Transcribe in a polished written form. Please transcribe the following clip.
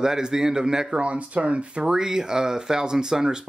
That is the end of Necron's turn 3. Thousand Son response.